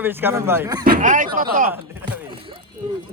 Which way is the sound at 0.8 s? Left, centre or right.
Right.